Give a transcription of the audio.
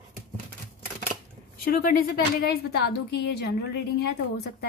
शुरू करने से पहले गाइस बता दूं कि ये जनरल रीडिंग है, तो हो सकता